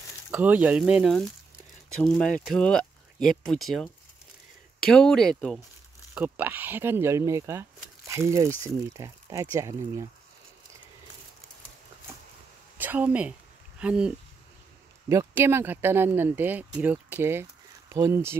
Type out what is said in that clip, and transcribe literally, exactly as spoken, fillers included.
그 열매는 정말 더 예쁘죠. 겨울에도 그 빨간 열매가 달려 있습니다. 따지 않으면. 처음에 한 몇 개만 갖다 놨는데 이렇게 번지.